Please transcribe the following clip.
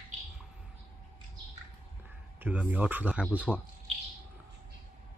这个苗出的还不错。